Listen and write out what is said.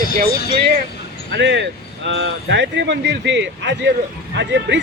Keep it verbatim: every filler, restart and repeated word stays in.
કહેવું જ જોઈએ. અને અ, ગાયત્રી મંદિરથી આ જે આ જે બ્રિજ.